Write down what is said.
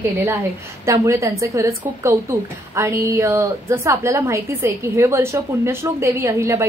केलेलं आहे, त्यामुळे त्यांचे खरंच खूप कौतुक. आणि जसं आपल्याला माहितीच आहे की हे वर्ष पुण्यश्लोक देवी अहिल्याबाई.